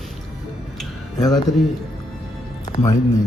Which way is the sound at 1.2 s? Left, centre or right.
Centre.